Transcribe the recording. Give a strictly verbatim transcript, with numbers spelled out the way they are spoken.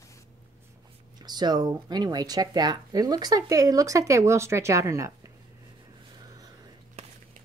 So anyway, check that. It looks like they, it looks like they will stretch out enough.